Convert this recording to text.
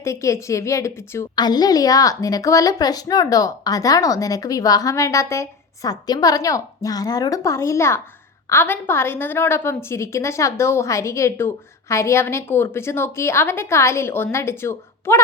ചെവി അടുപ്പിച്ചു. അല്ലളിയാ, നിനക്ക് വല്ല പ്രശ്നമുണ്ടോ? അതാണോ നിനക്ക് വിവാഹം വേണ്ടാത്തെ? സത്യം പറഞ്ഞോ, ഞാനാരോടും പറയില്ല. അവൻ പറയുന്നതിനോടൊപ്പം ചിരിക്കുന്ന ശബ്ദവും ഹരി കേട്ടു. ഹരി അവനെ കൂർപ്പിച്ചു നോക്കി അവന്റെ കാലിൽ ഒന്നടിച്ചു. പോടാ.